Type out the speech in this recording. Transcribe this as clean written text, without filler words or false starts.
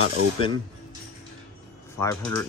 Not open. 500.